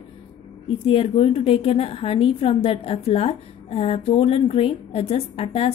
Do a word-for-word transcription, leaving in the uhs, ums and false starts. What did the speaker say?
If they are going to take an honey from that uh, flower, uh, pollen grain uh, just attached.